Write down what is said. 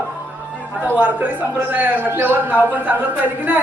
आता वारकरी संप्रदाय आहे म्हटल्यावर नाव पण चांगलंच पाहिजे की नाही?